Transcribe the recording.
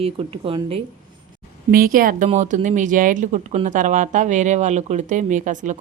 కుట్టుకోండి, మీకే అర్థమవుతుంది. మీ జాకెట్లు కుట్టుకున్న తర్వాత వేరే వాళ్ళు కుడితే మీకు అసలు.